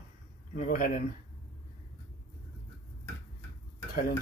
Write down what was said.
I'm gonna go ahead and cut into